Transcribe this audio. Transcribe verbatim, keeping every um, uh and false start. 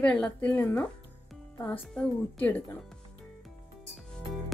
വെള്ളത്തിൽ നിന്നും പാസ്ത ഊറ്റിയെടുക്കണം.